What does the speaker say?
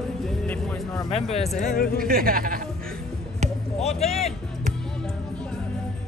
Lipo is not a member. 14.